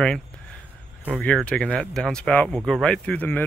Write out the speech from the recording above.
Drain. Come over here, taking that downspout. We'll go right through the middle.